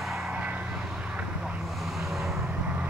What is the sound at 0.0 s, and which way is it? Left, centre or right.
Vehicle, centre.